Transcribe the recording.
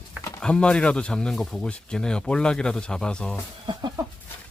한 마리라도 잡는 거 보고 싶긴 해요. 볼락이라도 잡아서.